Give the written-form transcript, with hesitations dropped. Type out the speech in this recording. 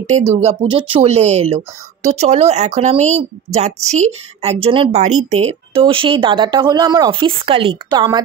দুর্গাপুজো চলে এলো। তো চলো এখন আমি যাচ্ছি একজনের বাড়িতে। তো সেই দাদাটা হলো আমার অফিস কালিগ। তো আমাদের।